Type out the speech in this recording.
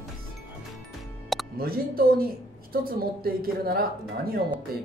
無人島に一つ持っていけるなら何を持ってい